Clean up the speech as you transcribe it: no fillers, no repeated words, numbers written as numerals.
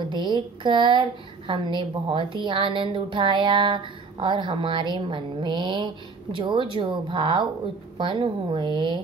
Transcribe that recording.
देखकर हमने बहुत ही आनंद उठाया और हमारे मन में जो जो भाव उत्पन्न हुए।